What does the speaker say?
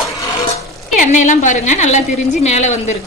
எண்ணெயெல்லாம் பாருங்கள் நல்லா திரிஞ்சு மேலே வந்திருக்கு.